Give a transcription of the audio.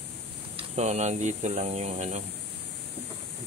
So, nandito lang yung ano.